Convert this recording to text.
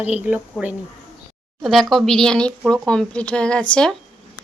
আগে এগুলো করে নিই। তো দেখো বিরিয়ানি পুরো কমপ্লিট হয়ে গেছে।